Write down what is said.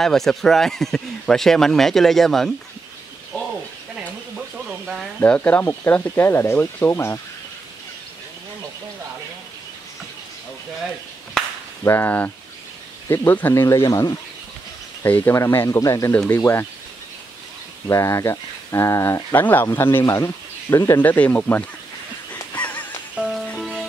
Và subscribe và share mạnh mẽ cho Lê Gia Mẫn. Ô, cái này không biết có bước xuống được không ta? Được, cái đó thiết kế là để bước xuống mà. Nó một cái là luôn á. Ok. Và tiếp bước thanh niên Lê Gia Mẫn thì cameraman cũng đang trên đường đi qua. Và đắng lòng thanh niên Mẫn đứng trên trái tim một mình.